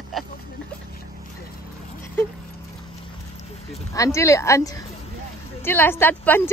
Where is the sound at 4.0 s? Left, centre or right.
Centre.